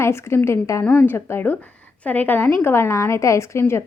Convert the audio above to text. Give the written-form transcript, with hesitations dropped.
Ice cream తింటాను అని చెప్పాడు. సరే కదా అని ఇంకా వాళ్ళ నాన్న అయితే ఐస్ క్రీమ్.